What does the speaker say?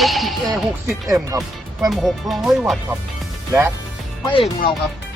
XA 60M ครับแรม600 วัตต์ครับ และพระเอกของเราครับ